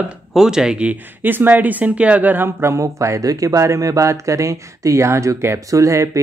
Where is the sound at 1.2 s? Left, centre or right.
Right.